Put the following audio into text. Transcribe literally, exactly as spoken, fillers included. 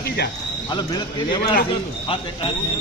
હાલો, મહેનત કરી. સાત એક.